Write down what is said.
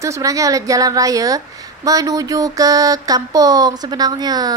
Itu sebenarnya jalan raya menuju ke kampung sebenarnya.